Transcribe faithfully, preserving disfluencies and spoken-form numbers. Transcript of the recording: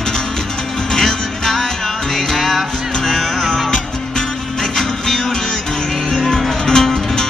In the night or the afternoon, they communicate.